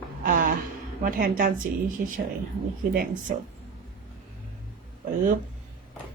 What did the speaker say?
มาแทนจานสีเฉยๆนี่คือแดงสด ปึ๊บ